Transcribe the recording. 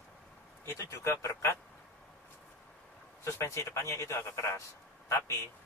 Itu juga berkat suspensi depannya itu agak keras. Tapi